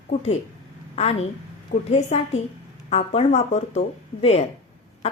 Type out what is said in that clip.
कुठे आणि कुठेसाठी आपण वापरतो वेअर.